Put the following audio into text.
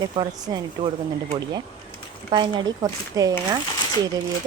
കുറച്ച് ഞാൻ ഇട്ട് കൊടുക്കുന്നുണ്ട് പൊടിയെ. അപ്പോൾ അതിനടി കുറച്ച് തേങ്ങ ചിരവിയത്.